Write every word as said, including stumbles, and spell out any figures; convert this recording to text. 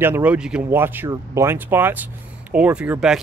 Down the road, you can watch your blind spots, or if you're back